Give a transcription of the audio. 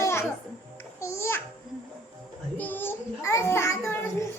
હવે 7 વર્ષની.